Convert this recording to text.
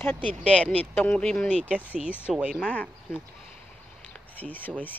ถ้าติดแดดนี่ตรงริมนี่จะสีสวยมาก สีสวย